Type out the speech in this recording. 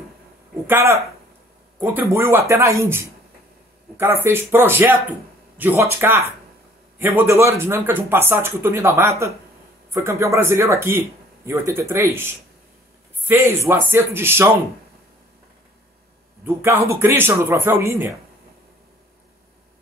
O cara contribuiu até na Indy. O cara fez projeto de hot car, remodelou a aerodinâmica de um Passat que o Toninho da Mata foi campeão brasileiro aqui, em 83. Fez o acerto de chão do carro do Christian no Troféu Linha.